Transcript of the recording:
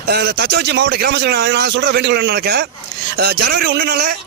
இந்த தச்சங்குறிச்சி மாவட்ட கிராம நான் சொல்கிற வேண்டுகோள் என்னன்னாக்கா, ஜனவரி 1 நாள்.